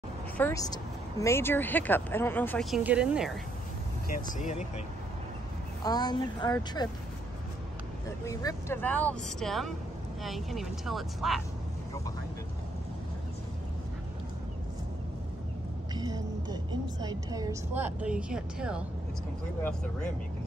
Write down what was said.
First major hiccup. I don't know if I can get in there. You can't see anything. On our trip, that we ripped a valve stem. Yeah, you can't even tell it's flat. Go behind it. And the inside tire's flat, though you can't tell. It's completely off the rim. You can